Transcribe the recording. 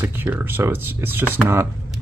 Secure. So it's just not.